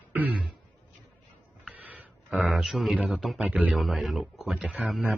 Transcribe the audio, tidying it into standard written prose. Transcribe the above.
ช่วงนี้เราจะต้องไปกันเร็วหน่อยนะลูกควรจะข้ามหน้า